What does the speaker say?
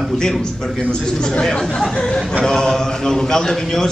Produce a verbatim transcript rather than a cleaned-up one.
Puteros, perquè no sé si ho sabeu, però en el local d'Avinyó.